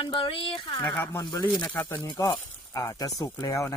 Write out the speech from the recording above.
มันเบอรี่ค่ะ นะครับมอนเบอรี่นะครับตอนนี้ก็ จะสุกแล้วนะ